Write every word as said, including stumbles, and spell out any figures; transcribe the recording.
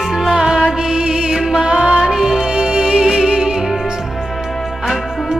Lagi manis, aku.